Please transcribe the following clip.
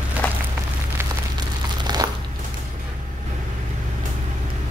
(no speech)